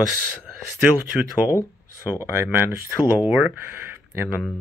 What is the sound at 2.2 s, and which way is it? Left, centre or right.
Speech, right.